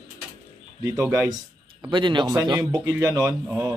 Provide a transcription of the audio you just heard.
Dito guys. Ah, pwede na ako Buksan nyo yung bukilya nun. Oo.